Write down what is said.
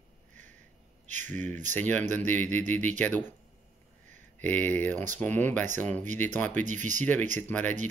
Le Seigneur il me donne des cadeaux. Et en ce moment, on vit des temps un peu difficiles avec cette maladie.